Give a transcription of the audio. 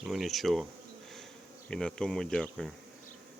Ну нічого. І на тому дякую.